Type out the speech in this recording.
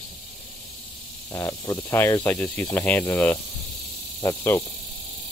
For the tires, I just use my hand and that soap.